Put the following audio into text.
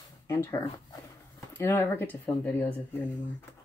And her. I don't ever get to film videos with you anymore.